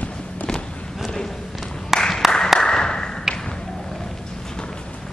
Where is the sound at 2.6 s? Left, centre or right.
Centre.